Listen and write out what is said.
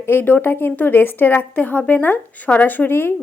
এই ডোটা কিন্তু রেস্টে রাখতে হবে না, সরাসরি।